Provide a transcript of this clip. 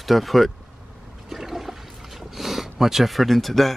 To put much effort into that.